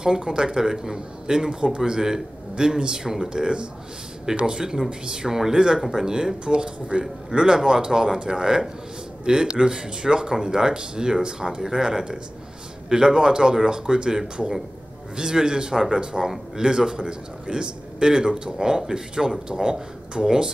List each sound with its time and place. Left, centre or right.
0.0 s a man's voice: right
5.8 s speech: centre
6.0 s a man's voice: right